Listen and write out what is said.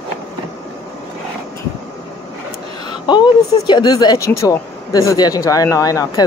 Oh, this is cute. This is the etching tool. This is the etching tool. I know.